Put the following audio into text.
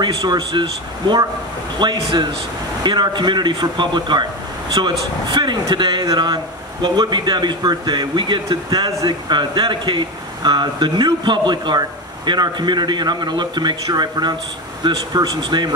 Resources, more places in our community for public art. So it's fitting today that on what would be Debbie's birthday, we get to dedicate the new public art in our community, and I'm going to look to make sure I pronounce this person's name.